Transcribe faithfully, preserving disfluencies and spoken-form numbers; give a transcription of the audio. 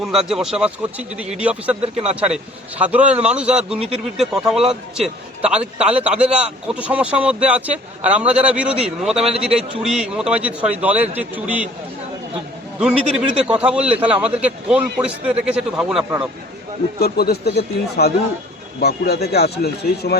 কোন রাজ্যে বসবাস করছি? যদি ইডি অফিসারদেরকে না ছাড়ে, সাধারণ মানুষ যারা দুর্নীতির বিরুদ্ধে কথা বলা হচ্ছে, তাহলে তাদের কত সমস্যার মধ্যে আছে। আর আমরা যারা বিরোধী, মমতা ব্যানার্জির এই চুরি, মমতা ব্যানার্জির সরি দলের যে চুরি দুর্নীতির বিরুদ্ধে কথা বললে তাহলে আমাদেরকে কোন পরিস্থিতিতে রেখেছে একটু ভাবুন আপনারাও। উত্তরপ্রদেশ থেকে তিন সাধু বাঁকুড়া থেকে আসলেন, সেই সময়।